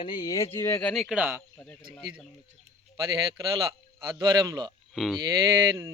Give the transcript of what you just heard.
కానీ ఏ జీవే కానీ ఇక్కడ 10 ఎకరాల ఆధ్వర్యంలో ఏ.